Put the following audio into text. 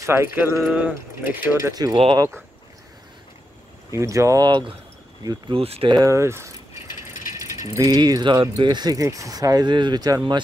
Cycle, make sure that you walk, you jog, you do stairs. These are basic exercises which are much